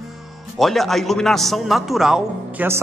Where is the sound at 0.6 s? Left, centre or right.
Centre.